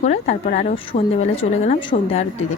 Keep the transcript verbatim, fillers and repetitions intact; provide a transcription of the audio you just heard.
করে তারপর আরও সন্ধেবেলা চলে গেলাম সন্ধ্যা আরতি দেখতে।